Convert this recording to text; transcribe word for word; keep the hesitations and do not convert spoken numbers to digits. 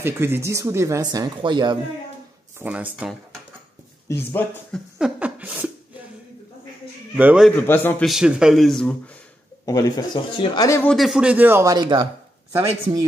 Fait que des dix ou des vingt, c'est incroyable. Pour l'instant. Ils se battent. Bah ouais, il peut pas s'empêcher d'aller, Zou. On va les faire sortir. Allez, vous défouler dehors, va les gars. Ça va être mieux.